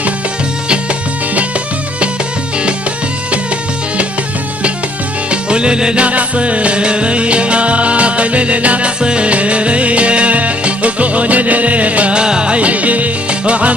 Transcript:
وللناصرية للناصرية وكون الربا عيشي.